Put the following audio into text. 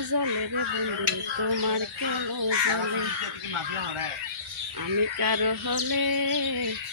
জলে রে বন্ধু, তোমার কেন জলে? আমি কারো হলে।